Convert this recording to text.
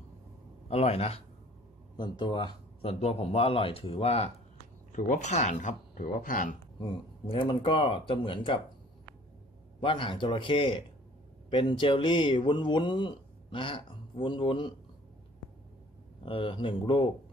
อร่อยนะ ส่วนตัวผมว่าอร่อยถือว่าผ่านครับ ถือว่าผ่าน เนื้อมันก็จะเหมือนกับ ว่านหางจระเข้ เป็นเจลลี่วุ้นๆนะฮะวุ้นๆหนึ่งลูก